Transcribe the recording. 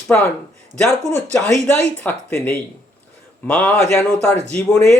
প্রাণ, যার কোনো চাহিদাই থাকতে নেই। মা যেন তার জীবনের।